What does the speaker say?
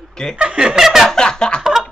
¿Qué?